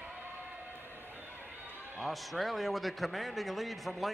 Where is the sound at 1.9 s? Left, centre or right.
Centre.